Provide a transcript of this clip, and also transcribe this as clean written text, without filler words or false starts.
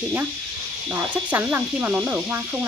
Chị nhá. Đó, chắc chắn rằng khi mà nó nở hoa không.